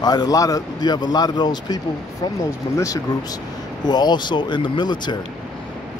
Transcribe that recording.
All right, you have a lot of those people from those militia groups who are also in the military.